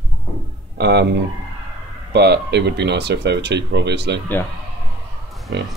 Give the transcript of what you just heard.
But it would be nicer if they were cheaper, obviously. Yeah. Yeah.